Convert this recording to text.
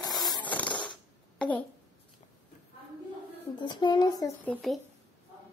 Okay. This man is so sleepy.